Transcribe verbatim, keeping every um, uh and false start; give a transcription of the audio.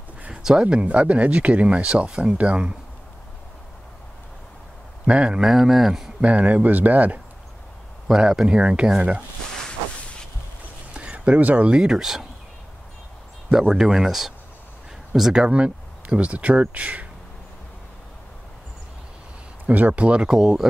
So I've been I've been educating myself, and um, man, man, man, man, it was bad what happened here in Canada. But it was our leaders that were doing this. It was the government, it was the church, it was our political,